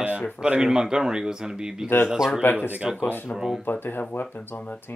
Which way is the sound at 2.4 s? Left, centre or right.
Left.